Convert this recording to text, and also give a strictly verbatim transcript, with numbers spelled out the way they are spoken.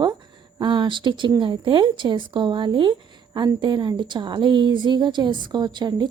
Stitching అయితే చేసుకోవాలి. అంతేనండి, చాలా ఈజీగా చేసుకోవచ్చండి.